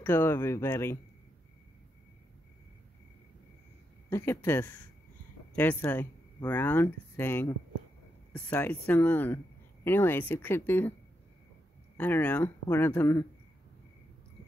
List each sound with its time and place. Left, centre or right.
0.0 s speech: centre
4.1 s speech: centre
12.0 s speech: centre